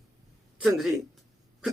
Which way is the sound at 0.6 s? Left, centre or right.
Centre.